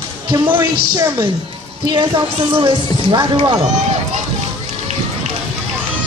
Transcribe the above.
Kimori Sherman, Peter Thompson Lewis, Rado.